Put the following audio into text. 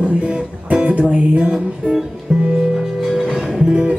Вдвоем.